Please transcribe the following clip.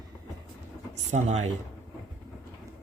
Sanayi.